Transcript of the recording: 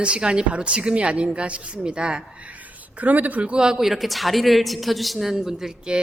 시간이 바로 지금이 아닌가 싶습니다. 그럼에도 불구하고 이렇게 자리를 지켜주시는 분들께